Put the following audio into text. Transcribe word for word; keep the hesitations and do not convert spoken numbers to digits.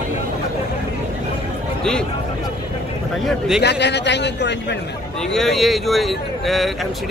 जी बताइए, क्या कहना चाहेंगे इनको अरेंजमेंट में? देखिए, ये जो एम सी डी।